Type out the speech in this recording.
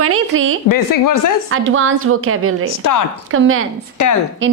23. Basic versus advanced vocabulary. Start. Commence. Tell.